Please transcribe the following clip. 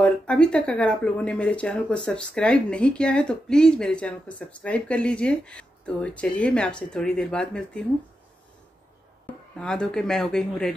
और अभी तक अगर आप लोगों ने मेरे चैनल को सब्सक्राइब नहीं किया है तो प्लीज़ मेरे चैनल को सब्सक्राइब कर लीजिए। तो चलिए मैं आपसे थोड़ी देर बाद मिलती हूँ। नहा धो के मैं हो गई हूँ रेडी।